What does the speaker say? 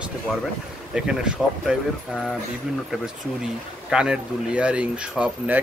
আসতে পারবেন। এখানে সব টাইপের বিভিন্ন টাইপের চুড়ি, কানের দুল, ইয়ারিং, সব।